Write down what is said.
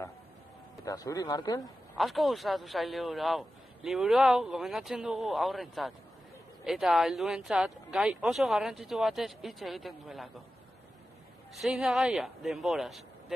Eta zuri, Markel? Asko gustatu zait liburu hau. Liburu hau gomendatzen dugu haurrentzat eta helduentzat gai oso garrantzitsu batez hitz egiten duelako. Zein da gaia? Denboraz.